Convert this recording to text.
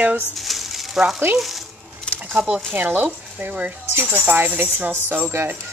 Broccoli, a couple of cantaloupe. They were 2 for $5 and they smell so good.